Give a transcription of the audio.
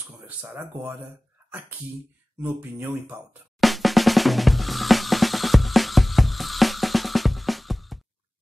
Conversar agora, aqui no Opinião em Pauta.